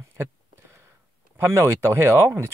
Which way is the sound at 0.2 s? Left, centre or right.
Right.